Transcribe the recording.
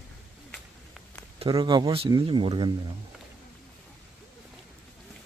들어가 볼 수 있는지 모르겠네요.